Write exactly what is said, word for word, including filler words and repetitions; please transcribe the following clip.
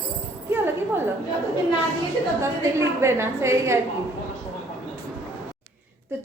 কি হলো, কি বললো? যতদিন না দিয়েছে ততদিন লিখবে না, সেই আর কি। তো।